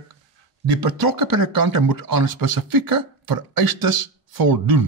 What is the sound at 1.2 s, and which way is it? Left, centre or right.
Speech, right.